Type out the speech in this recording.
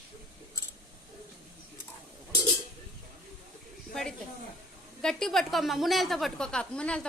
పడితే గట్టి పట్టుకోమ్మా, మునేలతో పట్టుకో కాకు, మునేలతో.